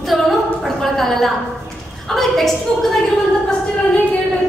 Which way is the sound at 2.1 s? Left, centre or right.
Centre.